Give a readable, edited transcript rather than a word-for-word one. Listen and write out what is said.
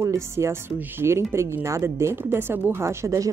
Amolecer a sujeira impregnada dentro dessa borracha da geladeira.